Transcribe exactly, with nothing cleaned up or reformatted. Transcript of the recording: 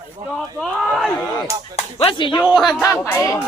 มันสิอยู่หันทางไป